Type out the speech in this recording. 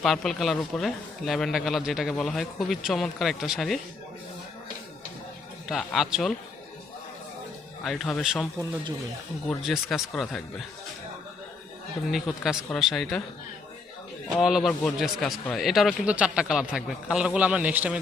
Purple colour উপরে lavender colour যেটাকে বলা হয়, খুবই চমৎকার একটা শাড়ি। এটা আঁচল, আর এটা হবে সম্পূর্ণ জমি, গর্জিয়াস কাজ করা থাকবে, একদম নিখুঁত কাজ করা শাড়িটা, all over gorgeous কাজ করা। এটারও কিন্তু চারটা কালার থাকবে। কালারগুলো আমরা নেক্সট টাইমে।